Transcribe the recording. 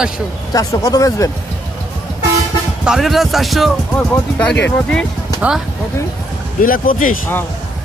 400। 400। কত বেচবেন? Target 400। Target? হ্যাঁ। 2 লাখ 25। হ্যাঁ।